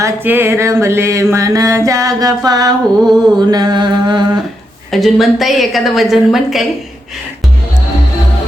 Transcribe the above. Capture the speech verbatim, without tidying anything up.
चे रमले मन जागा पाहून. अजून म्हणताय एखादं भजन म्हण काही.